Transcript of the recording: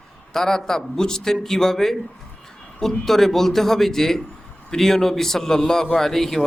তারা তা বুঝতেন কিভাবে? উত্তরে বলতে হবে যে প্রিয় নবী সাল্লাল্লাহু আলাইহি।